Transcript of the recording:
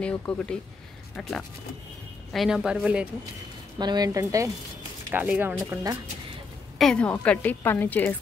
ఒక్కొక్కటి అట్లా అయినా పర్వాలేదు. మనం ఏంటంటే ఖాళీగా ఉండకుండా ఏదో ఒకటి పని.